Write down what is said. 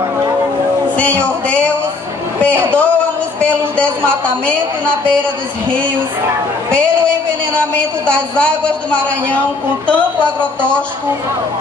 Senhor Deus, perdoa-nos pelo desmatamento na beira dos rios, pelo envenenamento das águas do Maranhão com tanto agrotóxico.